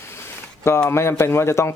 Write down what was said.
ก็ไม่จำเป็นว่าจะต้อง